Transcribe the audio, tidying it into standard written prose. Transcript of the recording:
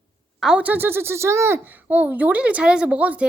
아우, 저는 요리를 잘해서 먹어도 돼요.